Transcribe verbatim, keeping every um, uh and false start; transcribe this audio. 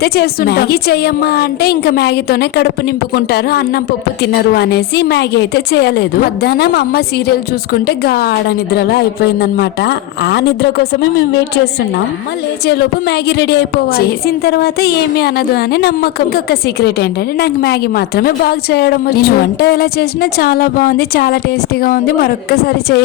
చేస్తున్నాం. మ్యాగీ చెయ్యమ్మా అంటే ఇంకా మ్యాగీతోనే కడుపు నింపుకుంటారు, అన్నం పప్పు తినరు అనేసి మ్యాగీ అయితే చేయలేదు. మధ్యాహ్నం అమ్మ సీరియల్ చూసుకుంటే గాఢ నిద్రలో అయిపోయిందనమాట. ఆ నిద్ర కోసమే మేము వెయిట్ చేస్తున్నాం. అమ్మ లేచేలోపు మ్యాగీ రెడీ అయిపోవాలి, చేసిన తర్వాత ఏమీ అనదు అని నమ్మకం. ఇంకొక సీక్రెట్ ఏంటంటే నాకు మ్యాగీ మాత్రమే బాగా చేయడం వచ్చు. నేను వంట ఎలా చేసినా చాలా బాగుంది, చాలా టేస్టీగా ఉంది, మరొక్కసారి చేయ.